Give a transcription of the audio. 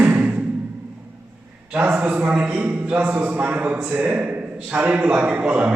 Transpose মানে কি? Transpose মানে হচ্ছে সারিগুলাকে কলামে।